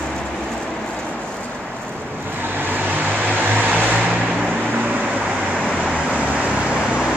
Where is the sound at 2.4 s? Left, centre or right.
Right.